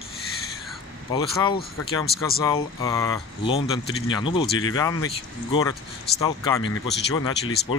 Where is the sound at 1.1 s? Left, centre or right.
Centre.